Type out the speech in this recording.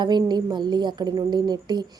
ప్రవీణ్ని మళ్ళీ అక్కడి నుండి నెట్టి.